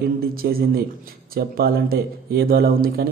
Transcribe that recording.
Hint ఇచ్చేసింది. చెప్పాలంటే ఏదోలా ఉంది కానీ.